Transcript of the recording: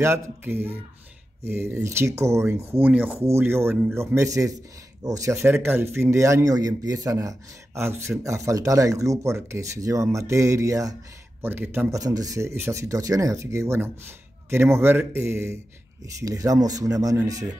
Que el chico en junio, julio, en los meses, o se acerca el fin de año y empiezan a faltar al club porque se llevan materia, porque están pasando esas situaciones. Así que bueno, queremos ver si les damos una mano en ese.